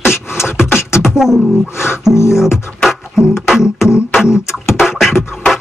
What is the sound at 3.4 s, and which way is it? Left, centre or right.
Beatboxing, centre.